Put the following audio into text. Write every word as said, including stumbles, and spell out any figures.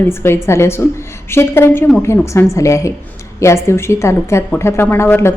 विस्कळीत झाले असून शेतकऱ्यांचे मोठे नुकसान झाले आहे. याच दिवशी तालुक्यात मोठ्या प्रमाणावर.